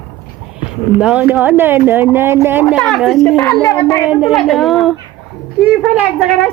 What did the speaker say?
না না না না না না না না না না না। কি ফেলে এক জায়গায়।